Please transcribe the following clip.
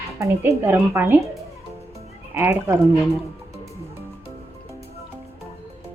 आपण इथे गरम पाणी ॲड करून घेणार आहोत.